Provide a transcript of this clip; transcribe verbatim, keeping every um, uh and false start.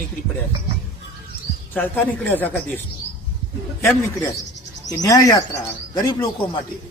નીકળી પડ્યા છે, ચાલતા નીકળ્યા છે આખા દેશમાં. કેમ નીકળ્યા છે? કે ન્યાય યાત્રા ગરીબ લોકો માટે.